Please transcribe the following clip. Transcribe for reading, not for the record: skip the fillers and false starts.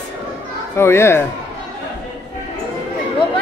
Oh yeah.